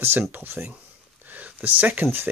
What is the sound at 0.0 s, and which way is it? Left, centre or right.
Speech, right.